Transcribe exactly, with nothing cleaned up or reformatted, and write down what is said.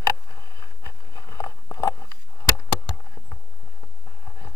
(no speech)